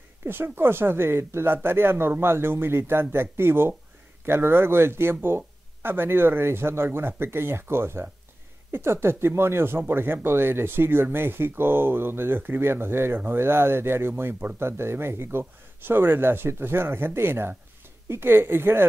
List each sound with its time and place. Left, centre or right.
0.2 s speech: right